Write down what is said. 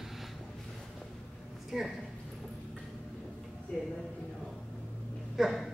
Stand. See, I'd like to know. Heel.